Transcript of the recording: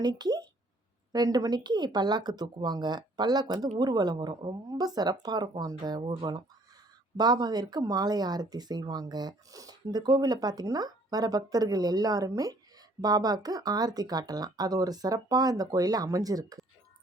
மணிக்கு 2 மணிக்கு பல்லாக்கு தூக்குவாங்க. பல்லாக்கு வந்து ஊர்வலம் வரும். ரொம்ப சிறப்பாக இருக்கும் அந்த ஊர்வலம். பாபாவிற்கு மாலை ஆரத்தி செய்வாங்க. இந்த கோவிலில் பார்த்திங்கன்னா வர பக்தர்கள் எல்லாருமே பாபாவுக்கு ஆரத்தி காட்டலாம். அது ஒரு சிறப்பாக இந்த கோயிலில் அமைஞ்சிருக்கு.